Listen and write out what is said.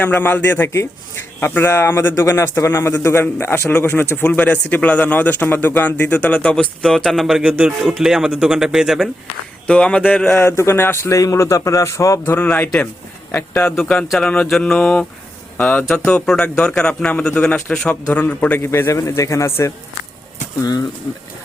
আমরা মাল দিয়ে থাকি। আপনারা আমাদের দোকানে আসতে পারেন। আমাদের দোকান আসার লোকেশন হচ্ছে ফুলবাড়িয়া সিটি প্লাজা, 9-10 নম্বর দোকান, দ্বিতীয় তলাতে অবস্থিত। 4 নম্বর গেট উঠলেই আমাদের দোকানটা পেয়ে যাবেন। তো আমাদের দোকানে আসলেই মূলত আপনারা সব ধরনের আইটেম, একটা দোকান চালানোর জন্য যত প্রোডাক্ট দরকার আপনি আমাদের দোকানে আসলে সব ধরনের প্রোডাক্টই পেয়ে যাবেন। যেখানে আছে।